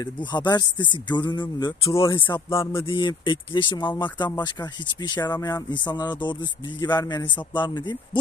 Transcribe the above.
Bu haber sitesi görünümlü troll hesaplar mı diyeyim, etkileşim almaktan başka hiçbir işe yaramayan, insanlara doğru düz bilgi vermeyen hesaplar mı diyeyim.